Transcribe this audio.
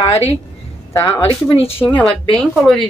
Tá? Olha que bonitinha, ela é bem coloridinha.